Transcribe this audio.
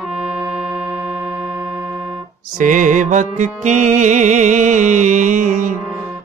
सेवक की।